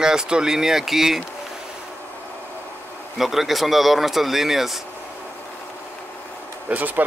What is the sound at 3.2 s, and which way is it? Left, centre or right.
Speech, centre.